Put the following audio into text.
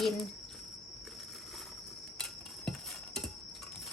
กิน